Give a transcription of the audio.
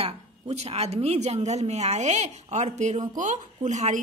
कुछ आदमी जंगल में आए और पेड़ों को कुल्हाड़ी।